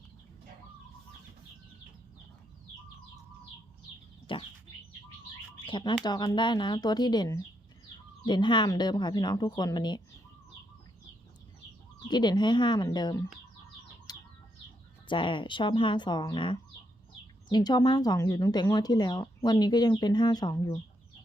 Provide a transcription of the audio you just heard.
จ้ะ แคปหน้าจอกันได้นะ ตัวที่เด่น เด่น5เหมือนเดิมค่ะพี่น้องทุกคนวันนี้ กี้เด่นให้5เหมือนเดิม แต่ชอบ52นะ ยังชอบ52อยู่ตั้งแต่งวดที่แล้ว วันนี้ก็ยังเป็น52อยู่